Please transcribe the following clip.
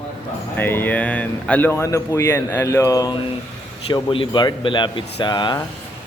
Ayan. Along ano po yan? Along Shaw Boulevard, malapit sa